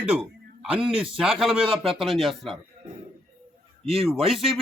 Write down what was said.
అన్ని శాఖల మీద పెత్తనం చేస్తున్నారు. ఈ వైసీపీ.